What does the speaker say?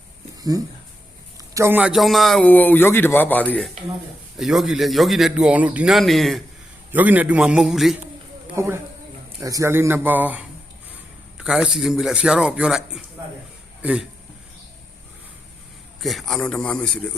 ဟင်ကျောင်းသားဟိုယောဂီတစ်ပါးပါသေးတယ်ယောဂီလည်းယောဂီနဲ့တူအောင်လို့ဒီနားနေယောဂီနဲ့တူမှာမဟုတ်ဘူးလေဟုတ်ဘူးလား။အဲဆရာလေးနှစ်ပါးတခါစီစဉ်ပေးလိုက်ဆရာတော့ပြောလိုက်အေးကဲအားလုံးဓမ္မမိတ်ဆွေတွေ။